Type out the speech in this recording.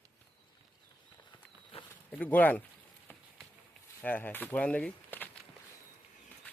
একটু ঘোরান। হ্যাঁ হ্যাঁ, একটু ঘোরান দেখি।